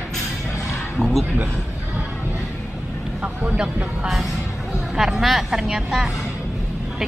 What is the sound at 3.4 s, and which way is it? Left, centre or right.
A woman's voice, centre.